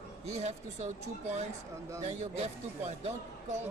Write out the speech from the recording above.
He have to show 2 points, then you give 2 points. Don't call.